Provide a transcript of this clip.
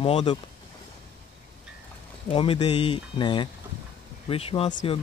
मोदुप ओमिदेई ने विश्वास।